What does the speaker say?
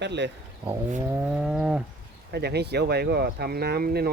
ป๊ดเลย อ๋อ ถ้าอยากให้เขียวไวก็ทำน้ำน้อย